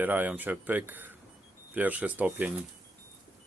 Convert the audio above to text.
Zbierają się, pyk, pierwszy stopień.